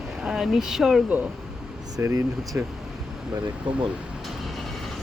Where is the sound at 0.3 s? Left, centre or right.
Centre.